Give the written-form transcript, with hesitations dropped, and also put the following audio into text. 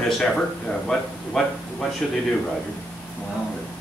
This effort, what should they do, Roger? Well,